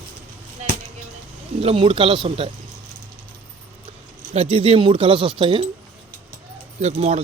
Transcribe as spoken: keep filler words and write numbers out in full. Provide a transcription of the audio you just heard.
ఇందులో మూడు కలర్స్ ఉంటాయి. ప్రతిదీ మూడు కలర్స్ వస్తాయి. ఇది ఒక మోడల్.